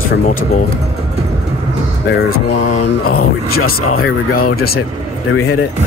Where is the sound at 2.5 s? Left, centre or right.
Left.